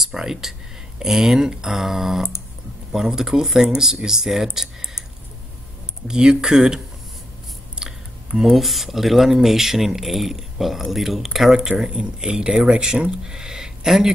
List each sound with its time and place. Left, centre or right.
0.0 s speech: centre
6.0 s speech: centre
7.8 s a sound: centre
8.5 s speech: centre